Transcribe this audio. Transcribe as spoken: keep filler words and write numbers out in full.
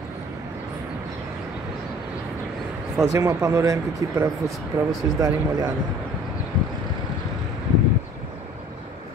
Vou fazer uma panorâmica aqui para vo- para vocês darem uma olhada.